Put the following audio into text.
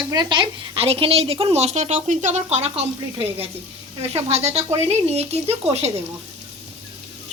লাগবে না টাইম। আর এখানে এই দেখুন মশলাটাও কিন্তু আমার করা কমপ্লিট হয়ে গেছে। এবার সব ভাজাটা করে নিই, নিয়ে কিন্তু কষে দেবো।